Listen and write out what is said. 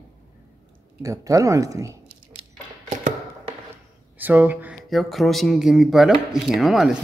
ገብቷል ማለት ነው። So ያው crossing የሚባለው ይሄ ነው ማለት ነው።